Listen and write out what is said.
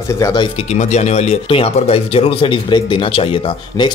से ज्यादा इसकी कीमत जाने वाली है। तो यहाँ पर गाइस जरूर से डिस्क ब्रेक देना चाहिए था। नेक्स्ट।